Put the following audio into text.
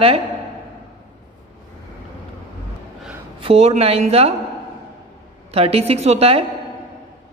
रहा है, 4 9 ज़ा 36 होता है।